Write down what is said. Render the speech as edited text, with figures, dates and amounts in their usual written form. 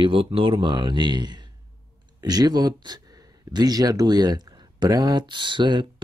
Život normální. Život vyžaduje práce.